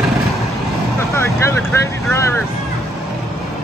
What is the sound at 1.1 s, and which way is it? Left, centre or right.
Vehicle, centre.